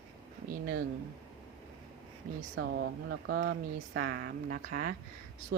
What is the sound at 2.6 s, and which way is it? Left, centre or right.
Speech, right.